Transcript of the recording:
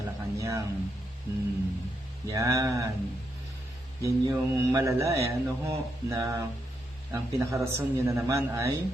Malacanang. Yan. Yan yung malala eh. Ano ho, na ang pinakarason nyo na naman ay